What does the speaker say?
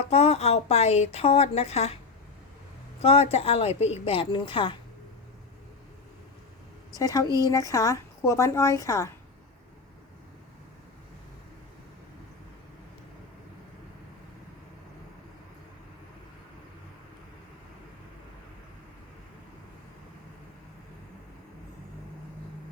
ก็เอาไปทอดนะคะ ก็จะอร่อยไปอีกแบบนึงค่ะ ใช้เท้าอี้นะคะ ครัวบ้านอ้อยค่ะ